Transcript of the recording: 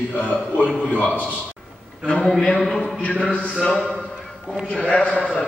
Orgulhosos. É um momento de transição, como de resto nossa